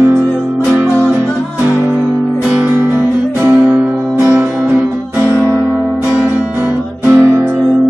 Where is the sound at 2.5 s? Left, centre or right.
Centre.